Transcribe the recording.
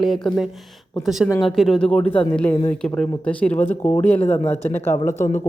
കളിയാക്കുന്നേ? മുത്തശ്ശൻ നിങ്ങൾക്ക് 20 കോടി തന്നില്ലേ എന്ന് ചോദിക്കും. പറയും, മുത്തശ്ശി 20 കോടിയല്ലേ തന്നത്, അച്ഛന്റെ കവളത്തൊന്ന്.